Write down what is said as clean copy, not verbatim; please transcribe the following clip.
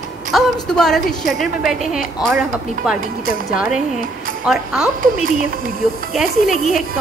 अब हम दोबारा से शटर में बैठे हैं और हम अपनी पार्किंग की तरफ जा रहे हैं। और आपको मेरी ये वीडियो कैसी लगी है?